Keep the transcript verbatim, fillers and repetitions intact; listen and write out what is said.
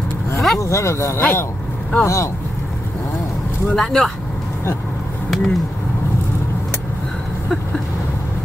Hoe verder dan? Hey. Nou. Oh. Nou. Well, that no. Mm.